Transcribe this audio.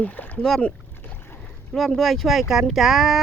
ร่วมด้วยช่วยกันจ้า